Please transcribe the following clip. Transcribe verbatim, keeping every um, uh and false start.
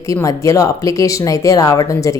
మధ్యలో అప్లికేషన్ అయితే రావడం జరిగింది.